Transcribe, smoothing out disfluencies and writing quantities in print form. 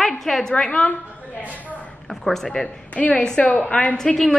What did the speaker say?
I had Keds, right, Mom? Yes. Of course I did. Anyway, so I'm taking